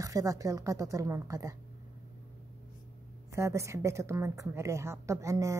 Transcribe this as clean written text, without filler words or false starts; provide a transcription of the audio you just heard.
تخفيضات للقطط المنقذة، فبس حبيت أطمنكم عليها. طبعا.